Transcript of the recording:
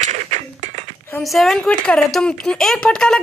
हम 7 क्विट कर रहे हैं, तुम एक फटका लग।